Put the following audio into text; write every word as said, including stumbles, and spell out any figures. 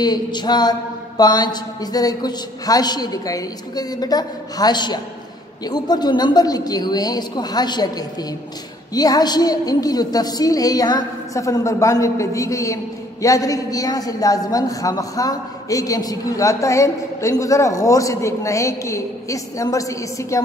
चार, पाँच, इस तरह कुछ हाशिए दिखाई दे। इसको कहते हैं बेटा हाशिया। ये ऊपर जो नंबर लिखे हुए हैं इसको हाशिया कहते हैं। ये हाशिए इनकी जो तफसील है यहाँ सफ़ा नंबर बानवे पे दी गई है। याद रखिए कि यहाँ से लाजमन खामखा एक M C Q आता है, तो इनको ज़रा गौर से देखना है कि इस नंबर से इससे क्या।